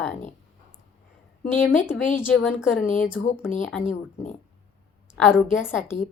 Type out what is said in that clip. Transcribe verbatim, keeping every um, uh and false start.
पाळणे, नियमित वेळी जेवण करणे, झोपणे आणि उठणे आरोग्यासाठी.